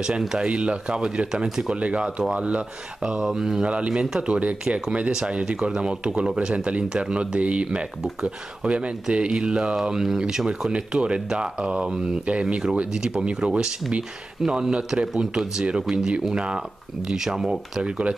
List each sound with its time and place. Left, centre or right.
0.4 s speech: right
3.6 s speech: right
5.1 s speech: centre